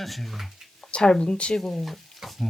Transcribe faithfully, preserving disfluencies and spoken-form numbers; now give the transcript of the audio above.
잘 뭉치고.